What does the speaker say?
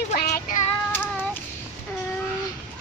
Quạt.